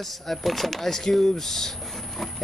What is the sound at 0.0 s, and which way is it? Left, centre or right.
Speech, centre.